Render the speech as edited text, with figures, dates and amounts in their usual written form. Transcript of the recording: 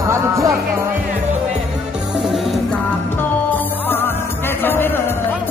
หาเชือก จากน้องมาแกเสียงได้เลย